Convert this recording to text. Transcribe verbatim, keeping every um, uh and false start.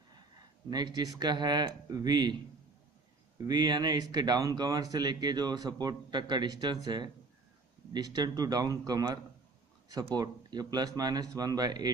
Next इसका है we. We यानी इसके डाउन कमर से लेके जो सपोर्ट तक का डिस्टेंस है, distance to down comer support, ये plus minus one by eight.